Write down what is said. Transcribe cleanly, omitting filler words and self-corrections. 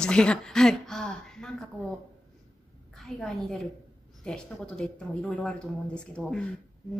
じで、はい。はあ、なんかこう、海外に出るって一言で言ってもいろいろあると思うんですけど、